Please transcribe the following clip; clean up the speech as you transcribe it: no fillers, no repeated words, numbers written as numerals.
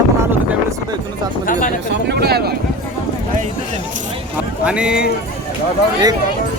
आपण आलो होतो त्यावेळेस सुद्धा इथूनच आतमध्ये गेलो. आणि एक.